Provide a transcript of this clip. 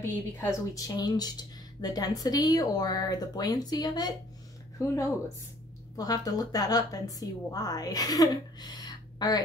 Be because we changed the density or the buoyancy of it. Who knows? We'll have to look that up and see why. All right.